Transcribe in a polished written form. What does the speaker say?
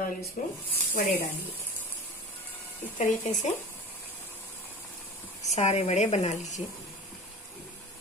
इसमें वड़े डालिए। इस तरीके से सारे वड़े बना लीजिए।